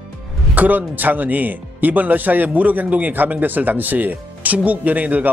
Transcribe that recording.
그런 장은이 이번 러시아의 무력 행동이 감행됐을 당시 중국 연예인들과